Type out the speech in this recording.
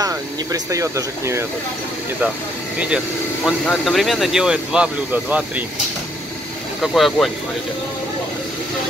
Не пристает даже к ней эта еда. Видите, он одновременно делает два блюда, два-три. Какой огонь, смотрите.